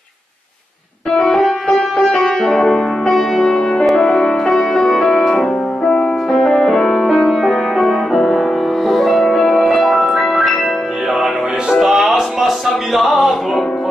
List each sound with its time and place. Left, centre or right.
1.1 s music: centre
7.4 s music: centre
11.7 s music: centre